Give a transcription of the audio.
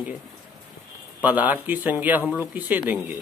पदार्थ की संज्ञा हम लोग किसे देंगे?